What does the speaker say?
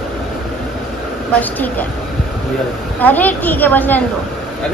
बस ठीक है। अरे ठीक है, बस रहने दो।